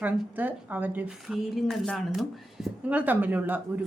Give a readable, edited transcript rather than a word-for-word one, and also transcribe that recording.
strength, അവരുടെ feeling എന്താണെന്നും നിങ്ങൾ തമ്മിലുള്ള ഒരു